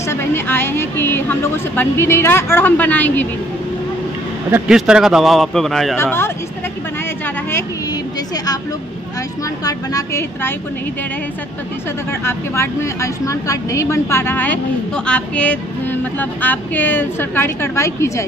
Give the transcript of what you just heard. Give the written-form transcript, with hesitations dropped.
आशा बहनें आए हैं कि हम लोगों से बन भी नहीं रहा है और हम बनाएंगे भी नहीं। अच्छा, किस तरह का दबाव आप पे बनाया जा रहा है? दबाव इस तरह की बनाया जा रहा है कि जैसे आप लोग आयुष्मान कार्ड बना के हितग्राही को नहीं दे रहे हैं, 100% अगर आपके वार्ड में आयुष्मान कार्ड नहीं बन पा रहा है तो आपके सरकारी कार्रवाई की जाएगी।